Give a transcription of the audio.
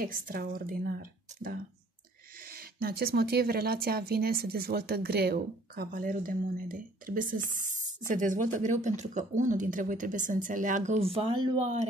Extraordinar, da. În acest motiv, relația vine, se dezvoltă greu, cavalerul de monede. Trebuie să se dezvoltă greu pentru că unul dintre voi trebuie să înțeleagă valoarea.